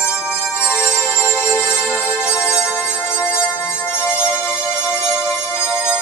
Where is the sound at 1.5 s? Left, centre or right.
Centre.